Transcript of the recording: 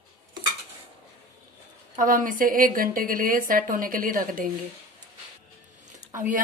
अब हम इसे 1 घंटे के लिए सेट होने के लिए रख देंगे। अब ये।